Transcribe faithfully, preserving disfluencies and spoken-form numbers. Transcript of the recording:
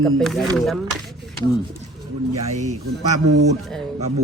ก็ไปวิ่งน้ อืม คุณใหญ่คุณป้าบูด เออ ป้าบู